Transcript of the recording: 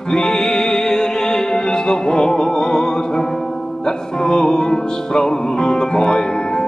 Clear is the water that flows from the Boyne.